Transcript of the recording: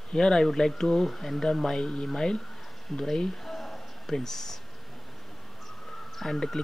Here I would like to enter my email, Durai Prince, and click.